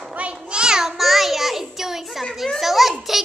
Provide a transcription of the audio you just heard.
Right now, Maya is doing something, so let's take